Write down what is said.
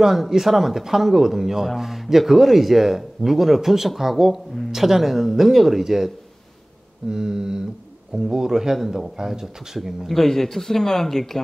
이 사람한테 파는 거거든요. 이제 그거를 이제 물건을 분석하고 찾아내는 능력을 이제 공부를 해야 된다고 봐야죠. 특수경매. 그러니까 이제 특수경매라는 게 그냥